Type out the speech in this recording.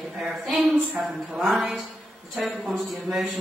A pair of things, have them collide. The total quantity of motion.